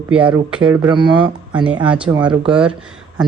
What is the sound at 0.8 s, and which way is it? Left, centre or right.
Speech, centre.